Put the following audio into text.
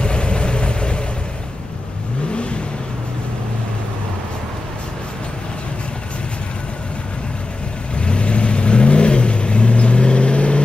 (no speech)